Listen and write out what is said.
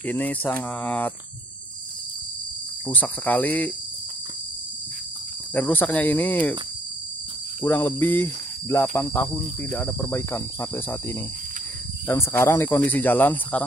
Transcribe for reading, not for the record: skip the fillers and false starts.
Ini sangat rusak sekali. Dan rusaknya ini kurang lebih 8 tahun tidak ada perbaikan sampai saat ini. Dan sekarang nih kondisi jalan sekarang.